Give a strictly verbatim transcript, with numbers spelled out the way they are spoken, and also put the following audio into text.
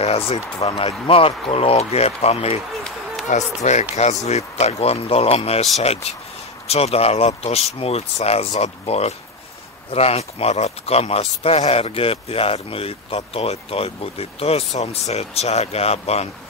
Ez itt van egy markológép, ami ezt véghez vitte, gondolom, és egy csodálatos múlt századból ránk maradt kamasz tehergépjármű itt a Tojtoj-Budi tőszomszédságában.